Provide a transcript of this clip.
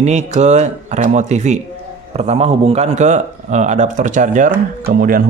Ini ke remote TV. Pertama hubungkan ke adaptor charger, kemudian.